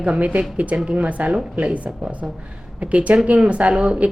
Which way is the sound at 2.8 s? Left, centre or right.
Right.